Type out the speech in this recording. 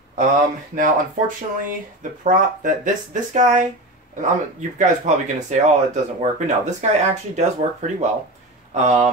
Now, unfortunately, the prop that this guy, you guys are probably going to say, oh, it doesn't work, but no, this guy actually does work pretty well.